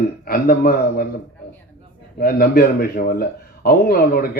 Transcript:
அந்த அம்மா வரல, நம்பியார் ரமேஷ் வரல. அவங்களும் அவங்களோட.